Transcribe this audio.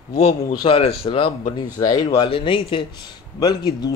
वो मूसा अलैहिस्सलाम बनी इसराइल वाले नहीं थे, बल्कि।